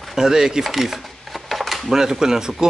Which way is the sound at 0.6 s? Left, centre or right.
Centre.